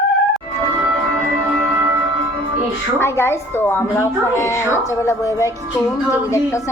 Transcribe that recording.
Hi guys, তো আমরা ওখানে রাত্রেবেলা বয়ে বয়ে কি করুম, টিভি দেখতেছে।